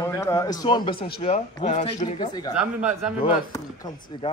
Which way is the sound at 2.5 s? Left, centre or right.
Centre.